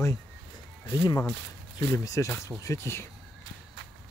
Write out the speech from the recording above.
Әрине, маған сөйлемесе жақсы болушы еді.